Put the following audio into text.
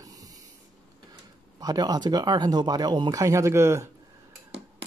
拔掉啊，这个二探头拔掉，我们看一下这个。